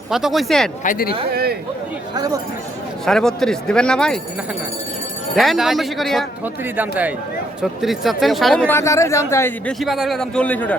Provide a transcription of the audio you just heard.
কত কইছেন? 37। 32.5 দিবেন না ভাই? না না। দেন কম বেশি করিয়া। 36 দাম চাই। 36 চাচ্ছেন, সাড়ে কম বাজারে দাম চাই, বেশি বাজারে দাম 40 ওটার।